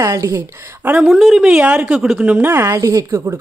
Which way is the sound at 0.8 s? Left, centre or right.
Right.